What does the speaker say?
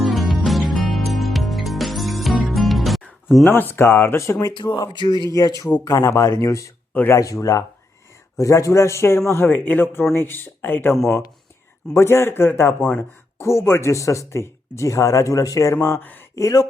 નમસ્કાર દર્શક મિત્રો, આપ જોઈ રહ્યા છો કાનાબાર ન્યૂઝ રાજુલા. રાજુલા શહેરમાં હવે ઇલેક્ટ્રોનિક્સ આઇટમો બજાર કરતાં પણ ખૂબ જ સસ્તી. જી હા, રાજુલા શહેરમાં.